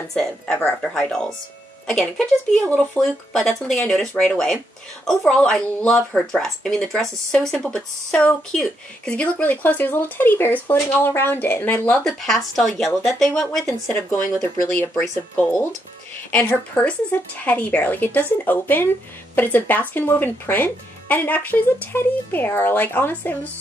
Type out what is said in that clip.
Ever After High dolls. Again, it could just be a little fluke, but that's something I noticed right away. Overall, I love her dress. I mean, the dress is so simple, but so cute. Because if you look really close, there's little teddy bears floating all around it. And I love the pastel yellow that they went with instead of going with a really abrasive gold. And her purse is a teddy bear. Like, it doesn't open, but it's a basket woven print, and it actually is a teddy bear. Like, honestly, I'm